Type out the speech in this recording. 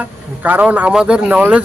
কারণ আমাদের নলেজ।